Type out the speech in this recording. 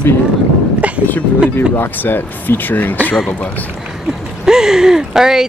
It should really be Roxette featuring Struggle Bus. All right.